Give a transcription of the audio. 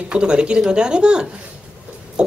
ことができるのであれば。